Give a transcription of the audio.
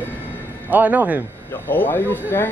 Oh, I know him. Why are you staring?